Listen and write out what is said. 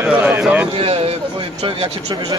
Jak się przebierze.